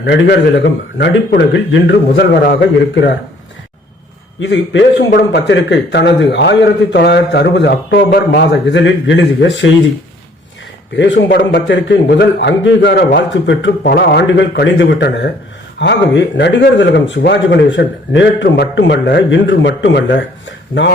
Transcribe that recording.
நடிகர் திலகம் நடிப்புலகில் இன்று முதல்வராக இருக்கிறார். இது பேசும்படம் பத்திரிகை தனது 1960 அக்டோபர் மாத இதழில் எழுதிய செய்தி. பேசும் படம் பத்திரிகை முதல் அங்கீகார வாழ்த்து பெற்று பல ஆண்டுகள் கழிந்துவிட்டன. ஆகவே நடிகர் திலகம் சிவாஜி கணேசன் நேற்று மட்டுமல்ல, இன்று மட்டுமல்ல,